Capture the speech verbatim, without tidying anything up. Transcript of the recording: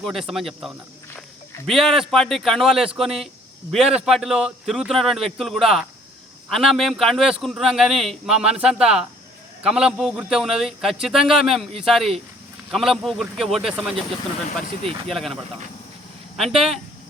ఓటేస్తామని చెప్తా ఉన్నారు. BRS party కండువాలు వేసుకొని బీఆర్ఎస్ పార్టీలో తిరుగుతున్నటువంటి వ్యక్తులు కూడా, అన్న మేము కండువ వేసుకుంటున్నాం కానీ మా మనసంతా కమలం పువ్వు గుర్తే ఉన్నది, ఖచ్చితంగా మేము ఈసారి కమలం పువ్వు గుర్తుకే ఓటేస్తామని చెప్పి చెప్తున్నటువంటి పరిస్థితి ఇలా కనబడతా ఉంది. అంటే.